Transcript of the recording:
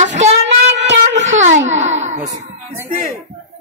আজকে অনেক টান খায়।